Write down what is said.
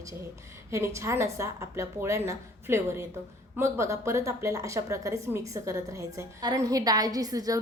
आहे. ह्यानी छान असा आपल्या पोळ्यांना फ्लेवर येतो. मग बघा, परत आपल्याला अशा प्रकारेच मिक्स करत राहायचं आहे, कारण ही डाळ जी शिजवली.